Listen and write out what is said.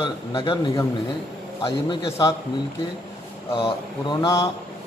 नगर निगम ने आईएमए के साथ मिलके कोरोना।